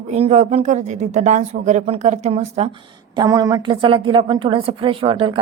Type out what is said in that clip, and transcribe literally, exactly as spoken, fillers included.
Enjoy पण करते तिथं, डान्स वगैरे पण करते मस्त. त्यामुळे म्हटलं चला, तिला पण थोडंसं फ्रेश वाटेल.